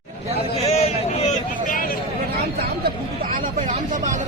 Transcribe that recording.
आमचा फोटो आला पाहिजे, आमचा बाजार.